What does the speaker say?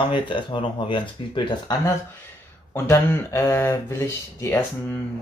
Machen wir jetzt erstmal nochmal wieder ein Speedbuild, das anders. Und dann will ich die ersten